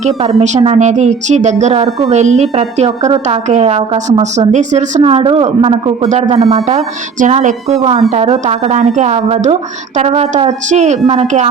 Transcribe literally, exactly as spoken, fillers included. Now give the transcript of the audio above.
Permission అనేది ఇచ్చి దగ్గర వరకు వెళ్ళి ప్రతి ఒక్కరూ తాకే అవకాశం వస్తుంది. సిరుసునాడు మనకు కుదరదనమాట, జనాలు ఎక్కువగా ఉంటారు, తాకడానికి అవ్వదు. తర్వాత వచ్చి మనకి.